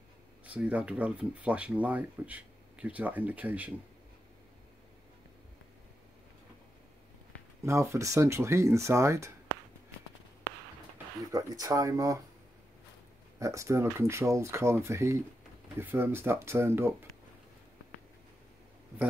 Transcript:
So you'd have the relevant flashing light, which gives you that indication. Now for the central heating side, you've got your timer, external controls calling for heat, your thermostat turned up,